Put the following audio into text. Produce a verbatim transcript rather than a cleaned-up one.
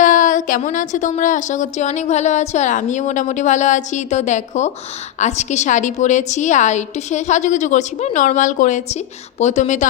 কেমন আছো তোমরা? আশা করছি অনেক ভালো আছো, আর আমিও মোটামুটি ভালো আছি। তো দেখো, আজকে শাড়ি পরেছি আর একটু সে সাজুগুজু করছি, মানে নর্মাল করেছি। প্রথমে তো।